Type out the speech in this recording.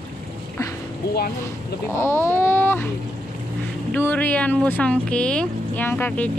Buahnya lebih Oh, durian Musang King yang kaki.